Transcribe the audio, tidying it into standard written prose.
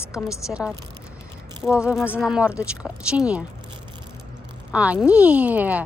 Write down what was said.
Стирати. О, вимазана мордочка. Чи ні? А, ні.